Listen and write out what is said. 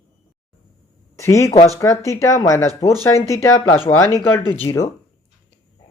Three cos square theta minus four sine theta plus one equal to zero.